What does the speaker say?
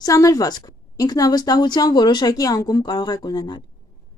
Սանրվածք։ Ինքնավստահության որոշակի անկում կարող եք ունենալ։